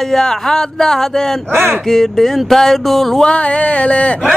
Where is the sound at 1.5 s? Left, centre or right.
Right.